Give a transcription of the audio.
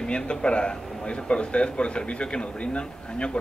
Para, como dice, para ustedes por el servicio que nos brindan año con